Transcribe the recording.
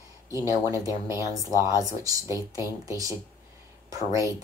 You know, one of their man's laws, which they think they should parade.